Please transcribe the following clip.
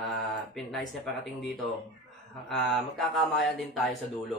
Nais niya parating dito. Magkakamayan din tayo sa dulo.